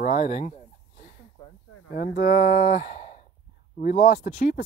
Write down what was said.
Riding. And we lost the cheapest.